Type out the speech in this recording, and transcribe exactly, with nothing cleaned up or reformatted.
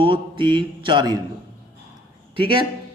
तीन चार, ये लो, ठीक है।